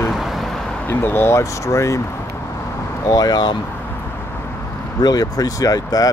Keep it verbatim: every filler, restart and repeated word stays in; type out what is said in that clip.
In the live stream. I um, really appreciate that.